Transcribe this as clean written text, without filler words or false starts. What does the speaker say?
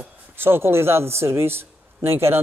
Só a qualidade de serviço, nem quero.